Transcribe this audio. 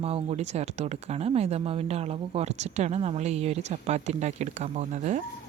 മാവും കൂടി ചേർത്ത് കൊടുക്കുകയാണ്. മൈദമാവിന്റെ അളവ് കുറച്ചിട്ടാണ് നമ്മൾ ഈ ഒരു ചപ്പാത്തി ഉണ്ടാക്കിയെടുക്കാൻ പോകുന്നത്.